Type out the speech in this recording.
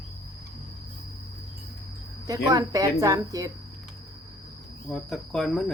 แต่ก่อน837 ว่าแตะกอนมัน